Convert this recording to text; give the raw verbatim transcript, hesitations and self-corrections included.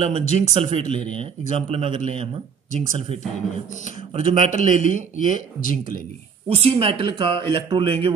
हम zinc sulphate ले रहे हैं, एग्जाम्पल में अगर लें हम जिंक सल्फेट ले लिए और जो मेटल ले ली ये जिंक ले ली, उसी मेटल का इलेक्ट्रोड लेंगे।